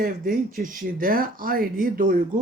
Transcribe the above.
Sevdiğin kişide aynı duygu.